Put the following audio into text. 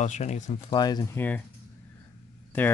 I was trying to get some flies in here. There.